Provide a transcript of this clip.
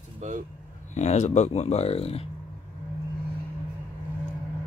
It's a boat. Yeah, there's a boat went by earlier.